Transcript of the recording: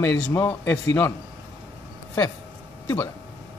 Μερισμό ευθυνών. ΦΕΦ. Τίποτα.